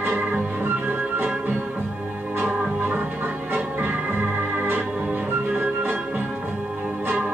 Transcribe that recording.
(no speech)